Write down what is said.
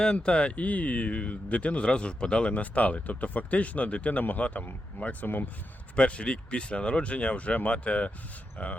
І дитину зразу ж подали на сталий. Тобто фактично дитина могла там максимум в перший рік після народження вже мати.